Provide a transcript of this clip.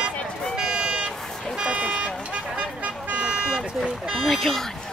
Stay focused, girl. Come on, sweetie. Oh my god.